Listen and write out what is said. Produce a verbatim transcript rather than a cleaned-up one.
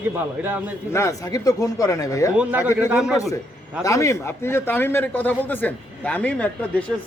ভালো, এটা আপনি না, সাকিব তো খুন করে নাই ভাইয়া। সাকিব কি খুন না করে, এটা আমরা খুন করছে? বলি। তামিম, আপনি যে তামিমের কথা বলতেছেন, তামিম একটা দেশের।